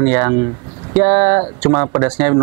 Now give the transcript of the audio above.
Yang ya cuma pedasnya.